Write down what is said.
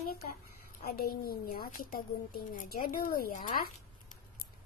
Ini Kak, ada ininya, kita gunting aja dulu ya.